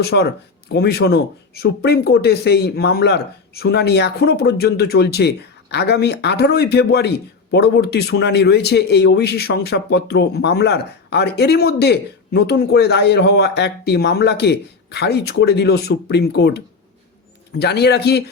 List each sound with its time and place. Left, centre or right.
0.0 s a man's voice: left